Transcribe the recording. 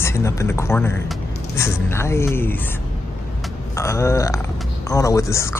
Sitting up in the corner. This is nice. I don't know what this is called.